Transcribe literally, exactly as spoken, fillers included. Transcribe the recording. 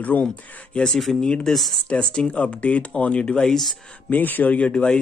ROM. Yes, if you need this testing update on your device, make sure your device